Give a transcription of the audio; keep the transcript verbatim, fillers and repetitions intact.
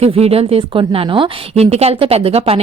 వీడియోలు తీసుకుంటున్నాను. ఇంటికి వెళ్తే పెద్దగా పని.